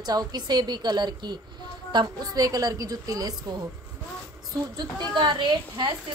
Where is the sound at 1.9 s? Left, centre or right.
Right.